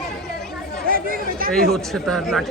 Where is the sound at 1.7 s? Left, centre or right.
Centre.